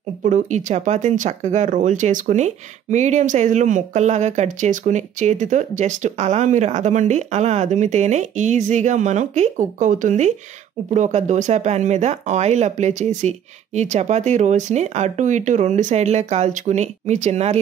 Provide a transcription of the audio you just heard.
ఇప్పుడు ఈ చపాతీని చక్కగా రోల్ చేసుకుని మీడియం సైజులో ముక్కల్లాగా కట్ చేసుకుని చేతితో జస్ట్ అలా మీరు అదమండి. అలా అదిమితేనే ఈజీగా మనకి కుక్ అవుతుంది. ఇప్పుడు ఒక దోశ ప్యాన్ మీద ఆయిల్ అప్లై చేసి ఈ చపాతీ రోల్స్ని అటు ఇటు రెండు సైడ్లే కాల్చుకుని మీ చిన్నారులు.